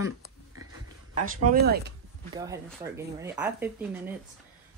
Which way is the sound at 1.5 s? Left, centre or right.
Right.